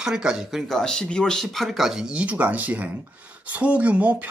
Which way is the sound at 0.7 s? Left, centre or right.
Centre.